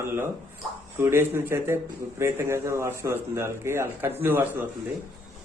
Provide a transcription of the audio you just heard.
2 days నుంచి అయితే విపరీతంగా వర్షం వస్తుంది వాళ్ళకి కంటిన్యూ వర్షం వస్తుంది.